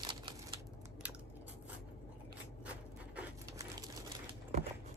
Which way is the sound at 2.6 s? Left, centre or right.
Centre.